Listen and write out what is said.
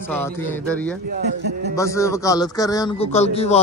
साथ ही हैं, इधर ही है, बस वकालत कर रहे हैं उनको कल की।